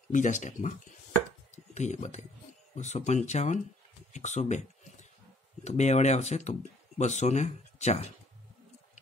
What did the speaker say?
બીજા સ્ટેપમાં. તો અહીંયા બતાવ્યું 255, 102, તો બે વડે આવશે તો 204.